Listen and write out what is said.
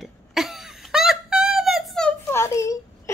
That's so funny.